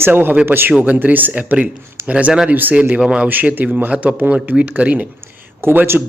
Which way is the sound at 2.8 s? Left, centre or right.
Centre.